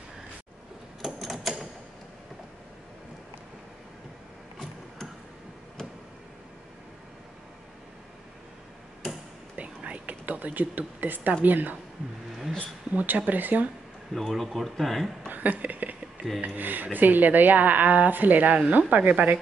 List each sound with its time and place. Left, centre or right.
1.0 s a sound: centre
9.6 s whispering: right
11.4 s speech: right
12.9 s speech: right
14.1 s speech: centre
15.2 s a sound: right
16.3 s speech: right